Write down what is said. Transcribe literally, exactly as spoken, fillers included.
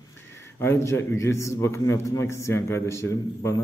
Ayrıca ücretsiz bakım yaptırmak isteyen kardeşlerim bana